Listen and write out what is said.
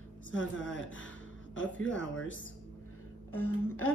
So I got a few hours. And I